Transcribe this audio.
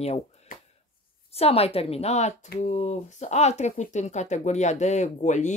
Eu. S-a mai terminat, a trecut în categoria de golii.